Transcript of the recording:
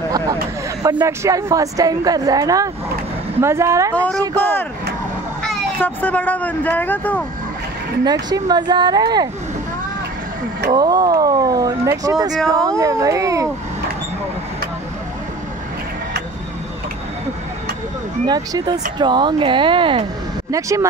पर नक्शी आज first time कर रहा है ना, मजा आ रहा है और ऊपर सबसे बड़ा बन जाएगा तो। नक्शी मजा आ रहा है। ओ नक्शी तो स्ट्रांग है भाई, नक्शी तो स्ट्रांग है। नक्शी।